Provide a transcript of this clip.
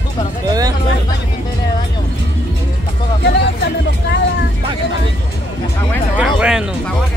Qué bueno.